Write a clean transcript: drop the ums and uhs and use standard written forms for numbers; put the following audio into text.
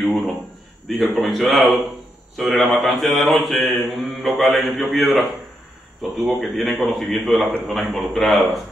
Dijo el comisionado sobre la matanza de anoche en un local en Río Piedras. Sostuvo que tienen conocimiento de las personas involucradas.